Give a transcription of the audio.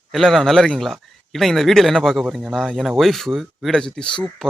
எல்லாரும் நல்லா இருக்கீங்களா? இன்னும் இந்த வீடியோவில் என்ன பார்க்க போறீங்கன்னா, என் ஒய்ஃபு வீடை சுற்றி சூப்பர்.